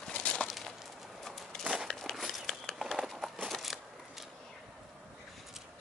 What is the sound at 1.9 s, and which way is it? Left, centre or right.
Crumpling, centre.